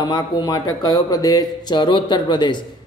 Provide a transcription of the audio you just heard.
તમાકુ માટે કયો પ્રદેશ? ચરોતર પ્રદેશ.